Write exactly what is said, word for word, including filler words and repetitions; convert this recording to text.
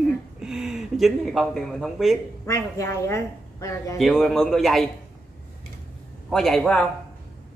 Dính hay không thì mình không biết. Mang cặp giày vậy? Chiều mượn đôi giày. Có giày phải không?